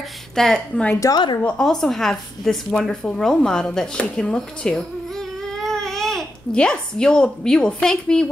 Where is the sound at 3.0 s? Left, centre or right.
Centre.